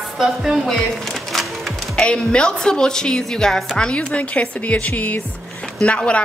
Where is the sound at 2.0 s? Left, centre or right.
Centre.